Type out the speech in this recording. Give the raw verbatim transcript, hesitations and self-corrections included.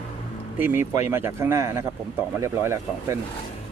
ที่มีไฟมาจากข้างหน้านะครับ ผมต่อมาเรียบร้อยแล้วสองเส้น